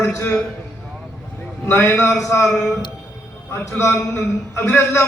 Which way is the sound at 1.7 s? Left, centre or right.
Left.